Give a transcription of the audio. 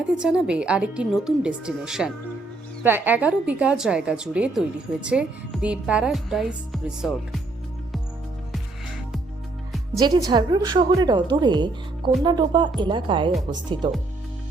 জানাবে আরেকটি নতুন ডেস্টিনেশন। প্রায় 11 বিঘা জায়গা জুড়ে তৈরি হয়েছে দি প্যারাডাইস রিসোর্ট, যেটি ঝাড়গ্রাম শহরের অদূরে কন্যাডোবা এলাকায় অবস্থিত।